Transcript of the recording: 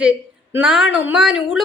നാണും മാനും.